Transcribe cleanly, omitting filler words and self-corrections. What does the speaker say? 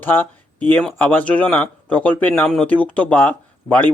তথা পিএম আবাস যোজনা প্রকল্পের নাম নথিভুক্ত বা বাড়ি।